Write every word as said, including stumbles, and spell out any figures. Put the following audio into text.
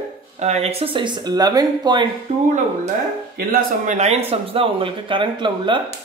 Exercise eleven point டூவில் உள்ள எல்லா some nine sums தான் உங்களுக்கு கரண்ட்டில் உள்ள.